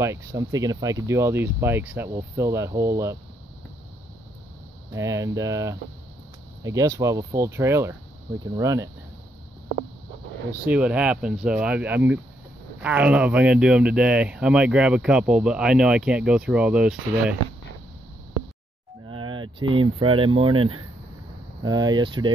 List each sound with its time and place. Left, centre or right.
0.0 s speech: centre
4.9 s speech: centre
10.6 s speech: centre
19.0 s a sound: centre
19.8 s speech: centre